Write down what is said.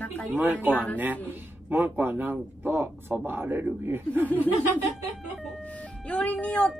萌子はね、萌子はなんとそばアレルギー。よりによっ。